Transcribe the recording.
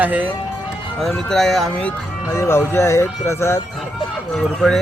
आहे, माझा मित्र आहे अमित, माझे भाऊजी आहेत प्रसाद घोरपडे.